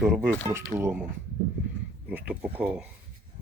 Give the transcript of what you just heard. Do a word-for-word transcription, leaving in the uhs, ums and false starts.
Робив просто ломом. Просто по колу.